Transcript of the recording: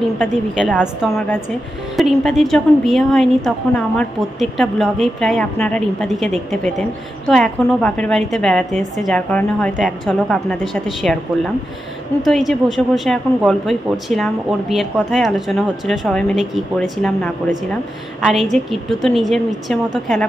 রিম্পাদি বিকেলে আসতো আমার কাছে। রিম্পাদির যখন বিয়ে হয়নি তখন আমার প্রত্যেকটা ব্লগেই প্রায় আপনারা রিম্পাদিকে দেখতে পেতেন। তো এখনও বাপের বাড়িতে বেড়াতে এসছে, যার কারণে হয়তো এক ঝলক আপনাদের সাথে শেয়ার করলাম। তো এই যে বসে বসে এখন গল্পই করছিলাম, ওর বিয়ের কথাই আলোচনা হচ্ছিলো, সবাই মিলে কী করেছিলাম না করেছিলাম। আর এই যে কিট্টু তো নিজের ইচ্ছে মতো খেলা।